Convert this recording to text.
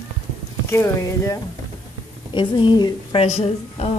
Qué bello. Isn't he precious? Oh.